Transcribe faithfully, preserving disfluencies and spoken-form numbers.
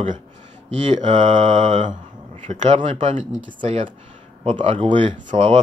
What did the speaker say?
И э, шикарные памятники стоят. Вот Аглы Салават.